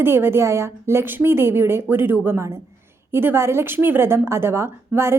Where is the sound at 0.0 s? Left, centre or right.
Right.